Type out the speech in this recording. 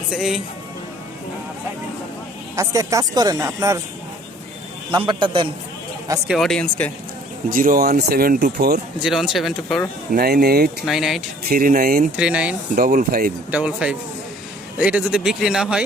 আচ্ছা, এই আজকে এক কাজ করেন, আপনার নাম্বারটা দেন আজকে অডিয়েন্সকে। 01724 01724 98 98 39 39 55। 55। এটা যদি বিক্রি না হয়।